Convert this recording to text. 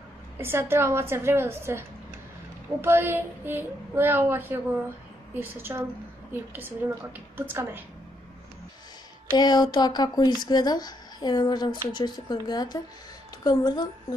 И сега треба малце време да се упали, но ја ова ќе го исечам и ќе се видиме кога ќе пуцкаме. Еве тоа како изгледа. Еве мрдам со џојстикот, гледате. Тука мрдам.